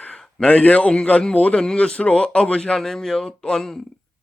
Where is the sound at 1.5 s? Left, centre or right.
Left.